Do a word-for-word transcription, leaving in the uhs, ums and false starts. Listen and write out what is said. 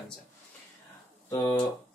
છે. તો.